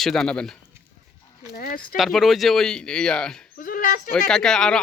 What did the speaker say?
জানাবেন। তারপর ওই যে ওই কাকা আরো।